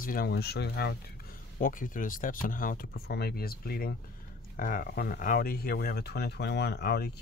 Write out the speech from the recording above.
This video I'm going to show you how to walk you through the steps on how to perform ABS bleeding on Audi. Here we have a 2021 Audi.